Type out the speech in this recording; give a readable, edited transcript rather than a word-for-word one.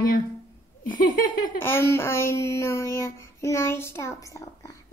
Nha. Ein neuer Staubsauger.